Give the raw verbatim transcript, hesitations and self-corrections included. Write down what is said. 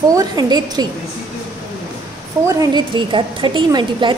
Four hundred three, four hundred three का thirteen multiply.